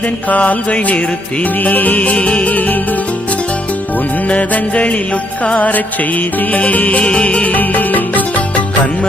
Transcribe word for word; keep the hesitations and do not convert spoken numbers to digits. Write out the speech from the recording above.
கால்கள் நிறுத்தினீ, உன்னதங்களில் உட்காரச் செய்தீ. கண்ம.